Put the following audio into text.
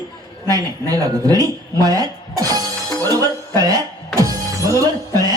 नाही नाही नाही लागत. रेडी? मळ्यात बरोबर, तळ्यात बरोबर, तळ्यात.